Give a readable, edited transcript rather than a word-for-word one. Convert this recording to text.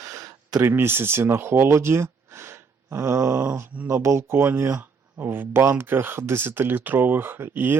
3 місяці на холоді на балконі в банках 10-літрових і.